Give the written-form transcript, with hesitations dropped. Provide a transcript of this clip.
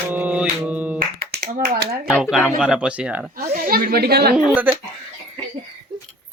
You. આવું કામ કરે પછી યાર.